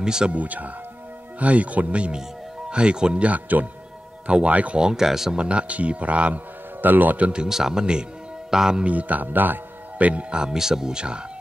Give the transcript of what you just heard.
มิสบูชา ให้คนไม่มีให้คนยากจน ถวายของแก่สมณะชีพราหมณ์ตลอดจนถึงสามเณรตามมีตามได้เป็นอามิสบูชา